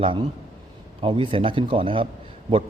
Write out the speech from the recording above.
หลัง เอาวิเสนะขึ้นก่อนนะครับ บท